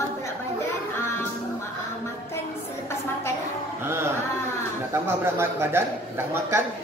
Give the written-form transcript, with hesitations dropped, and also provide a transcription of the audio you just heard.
Berat badan, makan selepas makan lah. Ha. Nak tambah berat badan, dah makan.